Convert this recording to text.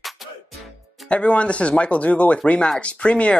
Hey everyone, this is Michael Dugle with RE/MAX Premier.